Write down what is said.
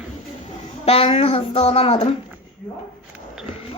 Ben hızlı olamadım.